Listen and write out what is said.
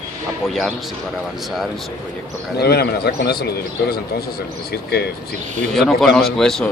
apoyarlos y para avanzar en su proyecto académico. ¿No deben amenazar con eso los directores entonces, el decir que si tu hijo Yo no conozco eso.